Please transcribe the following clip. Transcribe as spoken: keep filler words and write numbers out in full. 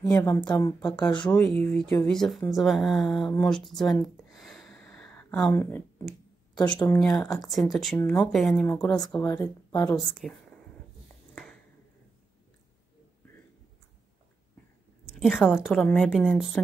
Я вам там покажу и видеовызов можете звонить. А, то, что у меня акцент очень много, я не могу разговаривать по-русски. И халатура мебинен, дӯстони.